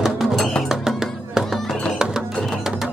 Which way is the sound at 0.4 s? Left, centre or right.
Centre.